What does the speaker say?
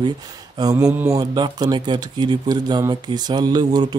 Moom moo dàq nekkat kii di président Macky Sall waratu.